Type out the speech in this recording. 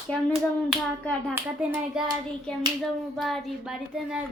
কেমনে যাবো ঢাকা, ঢাকাতে নাই গাড়ি, কেমনে যাবো বাড়ি, বাড়িতে নাই।